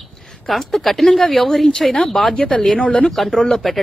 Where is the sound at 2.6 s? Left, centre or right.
Left.